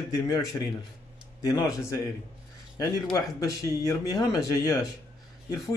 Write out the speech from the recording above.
دير 120,000 دينار جزائري، يعني الواحد باش يرميها ما جاياش. Il faut.